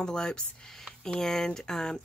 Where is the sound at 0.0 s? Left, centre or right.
Centre.